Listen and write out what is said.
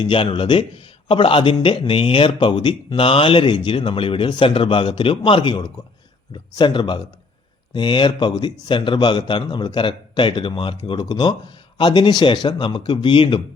ഇഞ്ചാണുള്ളത്. അപ്പോൾ അതിന്റെ നേർ പകുതി 4.5 ഇഞ്ചിൽ നമ്മളിവിടെ സെൻറ്റർ ഭാഗത്തൊരു മാർക്കിംഗ് കൊടുക്കുക. സെൻറ്റർ ഭാഗത്ത് നേർ പകുതി സെൻറ്റർ ഭാഗത്താണ് നമ്മൾ കറക്റ്റായിട്ടൊരു മാർക്കിംഗ് കൊടുക്കുന്നു. അതിനുശേഷം നമുക്ക് വീണ്ടും